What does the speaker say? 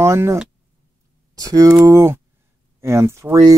1, 2, and 3.